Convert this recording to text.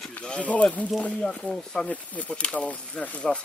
Že dole v údolí ako sa nepočítalo s nejakým.